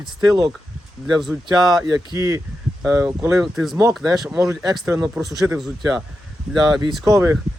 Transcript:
Підстилок для взуття, які, коли ти змокнеш, можуть екстрено просушити взуття для військових.